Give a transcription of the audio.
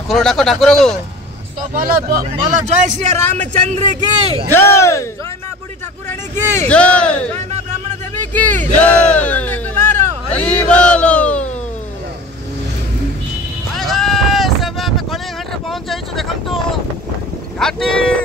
ଠାକୁର ଡାକ, ଠାକୁରକୁ। बोलो बोलो, जय श्री रामचंद्र की जय, जय माँ बूढ़ी ठाकुरानी की जय, जय माँ ब्राह्मण देवी की जय। हरि बोलो। ଏବେ ଆମେ କଳିଙ୍ଗ ଘାଟିରେ ପହଞ୍ଚି ଯାଇଛୁ, ଦେଖନ୍ତୁ ଘାଟି।